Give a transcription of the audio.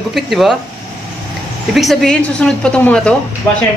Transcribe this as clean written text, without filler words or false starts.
Gupit, di ba? Ibig sabihin, susunod pa tong mga to? Ba, syempre.